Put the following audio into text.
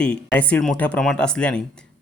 Acid मोठ्या प्रमाणात असल्याने.